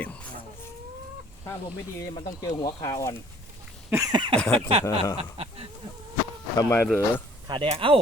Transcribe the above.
ถ้าอารมณ์ไม่ดีมันต้องเจอหัวขาอ่อน ทำไมเหรอ ขาแดงเอ้า